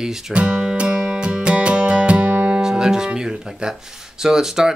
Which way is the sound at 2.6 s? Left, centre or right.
Centre.